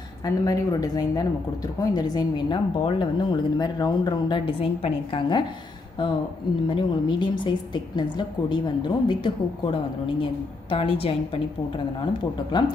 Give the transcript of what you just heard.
அந்த மாதிரி ஒரு டிசைன் தான் நம்ம கொடுத்துருக்கோம். இந்த டிசைன் வேணால் பாலில் வந்து உங்களுக்கு இந்த மாதிரி ரவுண்ட் ரவுண்டாக டிசைன் பண்ணியிருக்காங்க. இந்த மாதிரி உங்களுக்கு மீடியம் சைஸ் திக்னஸில் கொடி வந்துடும், வித் ஹூக்கோட வந்துடும். நீங்கள் தாலி ஜாயின் பண்ணி போடுறதுனாலும் போட்டுக்கலாம்.